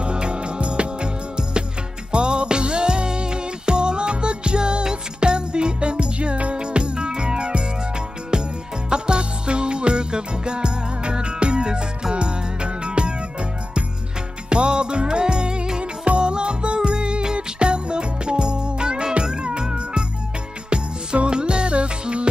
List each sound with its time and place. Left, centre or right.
0.0 s music: right
14.5 s music: right